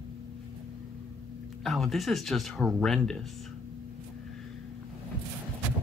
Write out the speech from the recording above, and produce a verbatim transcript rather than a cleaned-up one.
Oh, this is just horrendous.